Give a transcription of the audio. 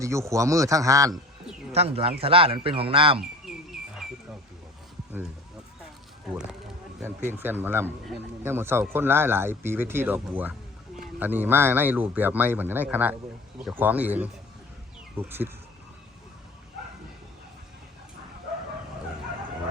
อยู่ขวามือทั้งห้าน ทั้งหลังศาลานั้นเป็นห้องน้ำ เออ พูดแฟนเพลงแฟนหมอลำยังหมดเศร้าคนหลายหลายปีไปที่ดอกบัว อันนี้มาในรูปแบบใหม่เหมือนในคณะเจ้าของเอง ลูกศิษย์